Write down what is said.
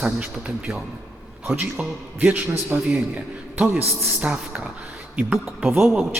Zostaniesz potępiony. Chodzi o wieczne zbawienie. To jest stawka. I Bóg powołał